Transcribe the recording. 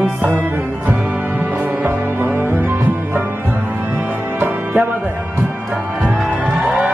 क्या बात है।